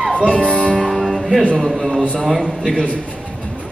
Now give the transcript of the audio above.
Folks, here's a little song that goes.